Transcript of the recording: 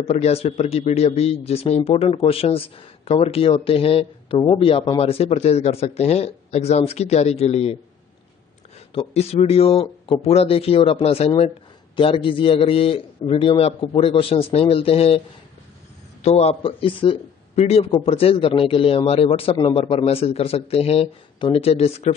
Paper, gas paper की PDF भी, जिसमें important questions cover किए होते हैं, तो वो भी आप हमारे से परचेज कर सकते हैं एग्जाम्स की तैयारी के लिए। तो इस वीडियो को पूरा देखिए और अपना असाइनमेंट तैयार कीजिए। अगर ये वीडियो में आपको पूरे क्वेश्चंस नहीं मिलते हैं तो आप इस PDF को परचेज करने के लिए हमारे व्हाट्सएप नंबर पर मैसेज कर सकते हैं। तो नीचे डिस्क्रिप्शन।